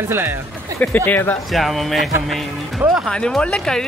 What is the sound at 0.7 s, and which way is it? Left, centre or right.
Speech, left.